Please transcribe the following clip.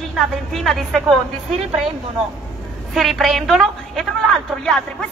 Ventina di secondi si riprendono e tra l'altro gli altri.